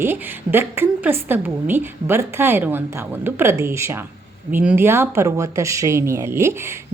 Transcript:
ದಕ್ಕನ್ ಪ್ರಸ್ಥಭೂಮಿ ಬರ್ತಾ ಇರುವಂಥ ಒಂದು ಪ್ರದೇಶ. ವಿಂಧ್ಯ ಪರ್ವತ ಶ್ರೇಣಿಯಲ್ಲಿ.